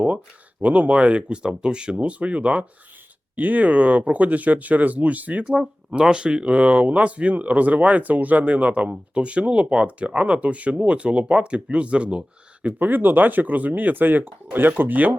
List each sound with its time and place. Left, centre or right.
0.6 s speech: right
5.5 s speech: right
12.6 s speech: right